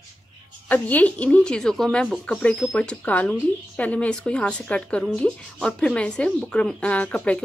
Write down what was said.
अब ये इन्हीं चीज़ों को मैं कपड़े के ऊपर चिपका लूँगी। पहले मैं इसको यहाँ से कट करूँगी और फिर मैं इसे बुकरम कपड़े के।